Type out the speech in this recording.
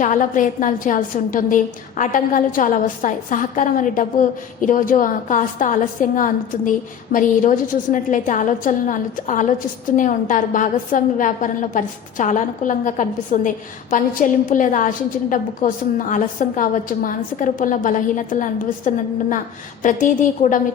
చాలా ప్రయత్నాలు చేయాల్సి ఉంటుంది. ఆటంకాలు చాలా వస్తాయి. సహకారం మరి డబ్బు ఈరోజు కాస్త ఆలస్యంగా అందుతుంది. మరి ఈరోజు చూసినట్లయితే ఆలోచనలను ఆలోచిస్తూనే ఉంటారు. భాగస్వామి వ్యాపారంలో పరిస్థితి చాలా అనుకూలంగా కనిపిస్తుంది. పని చెల్లింపు లేదా ఆశించిన డబ్బు కోసం ఆలస్యం కావచ్చు. మానసిక రూపంలో బలహీనతలను అనుభవిస్తున్నందున ప్రతిదీ కూడా మీకు.